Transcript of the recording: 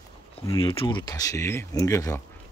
그러면 이쪽으로 다시 옮겨서.